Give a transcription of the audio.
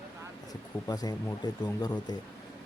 असे खूप असे मोठे डोंगर होते.